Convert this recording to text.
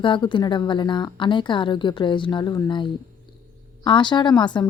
మునగాకు తినడం వలన అనేక ఆరోగ్య ప్రయోజనాలు ఉన్నాయి. ఆషాఢ మాసంలో.